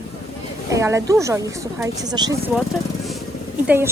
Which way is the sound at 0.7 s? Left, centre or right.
Centre.